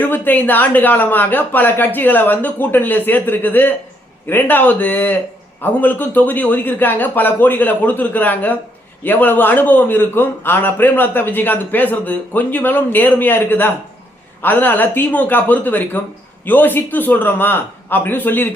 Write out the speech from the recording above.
75 ஆண்டு காலமாக பல கட்சிகளை வந்து கூட்டணியில சேர்த்திருக்குது. இரண்டாவது, அவங்களுக்கும் தொகுதியை ஒதுக்கியிருக்காங்க, பல கோடிகளை கொடுத்திருக்கிறாங்க, எவ்வளவு அனுபவம் இருக்கும். ஆனா பிரேமலதா விஜயகாந்த் பேசுறது கொஞ்சம் மேலும் நேர்மையா இருக்குதா? அதனால திமுக பொறுத்த வரைக்கும் யோசித்து சொல்றோமா அப்படின்னு சொல்லி.